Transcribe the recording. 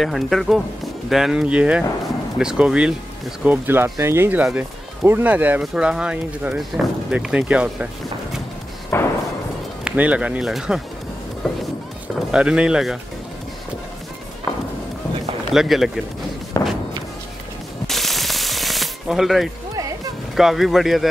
Hunter को। Then ये है डिस्को व्हील, इसको अब जलाते हैं, यहीं जला दें, उड़ ना जाए बस थोड़ा, हाँ यहीं जला देते हैं, देखते हैं क्या होता है। नहीं लगा, नहीं लगा, अरे नहीं लगा, लग गया, लग गया, लग गया। ऑल राइट, काफ़ी बढ़िया था।